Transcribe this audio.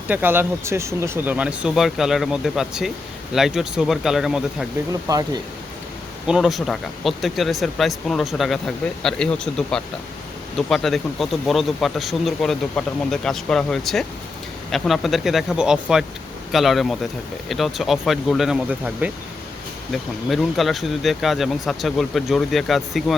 একটা কালার হচ্ছে সুন্দর সুন্দর, মানে সোবার কালারের মধ্যে পাচ্ছি, light weight সোবার কালারের মধ্যে থাকবে। এগুলো পার্টি 1500 টাকা, প্রত্যেকটা ড্রেসের প্রাইস 1500 টাকা থাকবে। আর এই হচ্ছে দোপাট্টা, দোপাট্টা দেখুন কত বড় দোপাট্টা, সুন্দর করে দোপাট্টার মধ্যে কাজ করা হয়েছে। এখন আপনাদেরকে দেখাবো অফ হোয়াইট কালারের মধ্যে থাকবে। এটা হচ্ছে অফ হোয়াইট গোল্ডেনের মধ্যে থাকবে। দেখুন মেরুন কালার শুধু দিয়ে কাজ এবং সাচ্চা গল্পের জড়ি দিয়ে কাজ, সিকোয়েন্স।